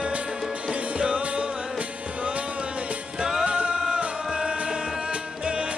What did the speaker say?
Yisroel, Yisroel, Yisroel.